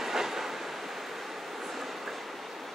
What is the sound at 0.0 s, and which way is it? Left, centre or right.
Train, centre.